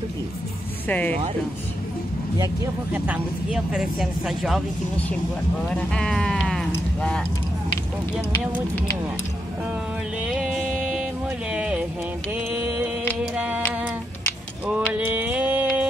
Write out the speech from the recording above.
Portugueses. Certo. E aqui eu vou cantar a musiquinha oferecendo essa jovem que me chegou agora. Ah. Pra ouvir a minha musiquinha. Olê, mulher rendeira, olê.